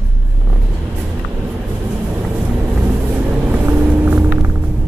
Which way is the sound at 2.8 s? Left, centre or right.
Right.